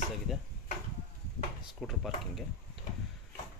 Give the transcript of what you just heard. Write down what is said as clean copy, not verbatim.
ಆಗಿದೆ ಸ್ಕೂಟ್ರ್ ಪಾರ್ಕಿಂಗ್ಗೆ.